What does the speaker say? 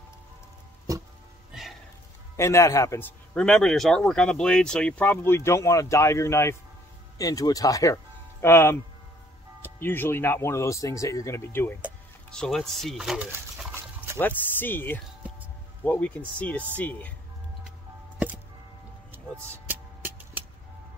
And that happens. Remember, there's artwork on the blade, so you probably don't want to dive your knife into a tire. Usually not one of those things that you're going to be doing. So let's see here. Let's see what we can see to see. Let's.